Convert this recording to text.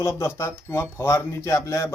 उपलब्ध असतात किंवा फवारणीचे आपल्या.